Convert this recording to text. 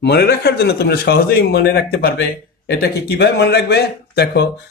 মনে রাখার জন্য তোমরা সহজেই মনে রাখতে পারবে। এটাকে কিভাবে মনে রাখবে দেখো।